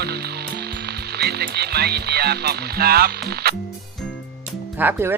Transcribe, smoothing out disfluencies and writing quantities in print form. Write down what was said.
Whiskey Mike India ขอบคุณครับ ครับ QSL.